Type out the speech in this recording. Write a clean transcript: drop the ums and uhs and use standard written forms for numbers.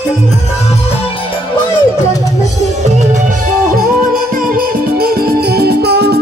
कोई जन्नत की।